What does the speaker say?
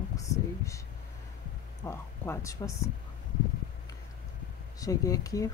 6, ó, 4 espacinhos. Cheguei aqui,